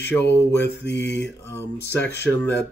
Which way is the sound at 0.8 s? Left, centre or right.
Left.